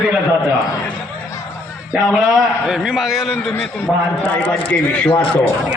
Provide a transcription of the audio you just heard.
दिलं जातं. त्यामुळं मी मागे गेलो ना तुम्ही. मान साहेबांचे विश्वास हो.